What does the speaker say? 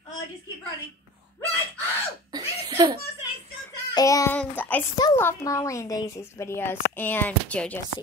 Oh, just keep running. Run! Oh! And I still love Molly and Daisy's videos and JoJo.